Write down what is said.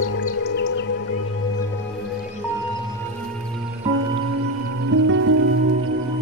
(no speech)